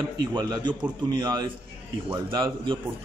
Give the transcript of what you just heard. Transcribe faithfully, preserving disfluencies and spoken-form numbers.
Igualdad de oportunidades, igualdad de oportunidades.